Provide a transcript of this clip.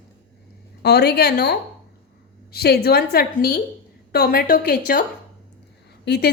Oregano, Schezwan chutney, tomato ketchup. इथे.